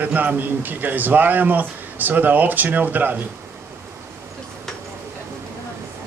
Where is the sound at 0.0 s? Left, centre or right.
Right.